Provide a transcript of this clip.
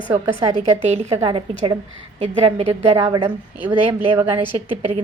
ఒక్కసారిగా తేలికగా అనిపించడం, నిద్ర మెరుగ్గా రావడం, ఉదయం లేవగానే శక్తి పెరిగిన.